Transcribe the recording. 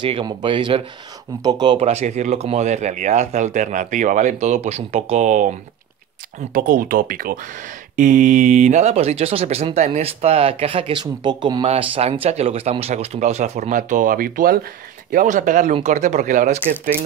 Así que, como podéis ver, un poco, por así decirlo, como de realidad alternativa, ¿vale? Todo pues un poco utópico. Y nada, pues dicho esto, se presenta en esta caja que es un poco más ancha que lo que estamos acostumbrados al formato habitual. Y vamos a pegarle un corte porque la verdad es que tengo